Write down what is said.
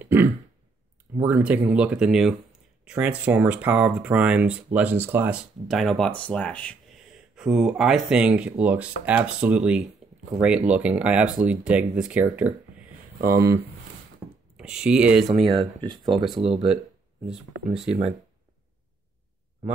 We're going to be taking a look at the new Transformers Power of the Primes Legends class Dinobot Slash, who I think looks absolutely great looking. I absolutely dig this character. She is, let me just focus a little bit. Just let me see if my... I'm